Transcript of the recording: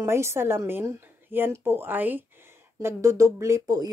May salamin, yan po ay nagdodoble po.